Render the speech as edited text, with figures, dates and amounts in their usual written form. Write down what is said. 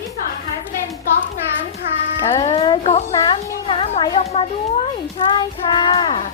ที่สองนะคะจะเป็นก๊อกน้ำค่ะ เออก๊อกน้ำมีน้ำไหลออกมาด้วย ใช่ค่ะ